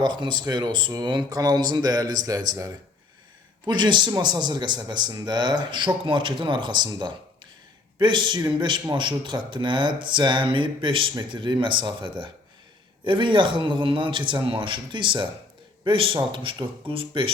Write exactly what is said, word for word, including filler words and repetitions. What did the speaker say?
Vaxtınız xeyir olsun, kanalımızın dəyərli izləyiciləri. Bu gün sizi Masazır qəsəbəsində, Şok marketin arxasında beş yüz iyirmi beş marşrut xəttinə cəmi beş yüz metrlik məsafədə. Evin yaxınlığından keçən marşrut isə beş yüz altmış doqquz beş.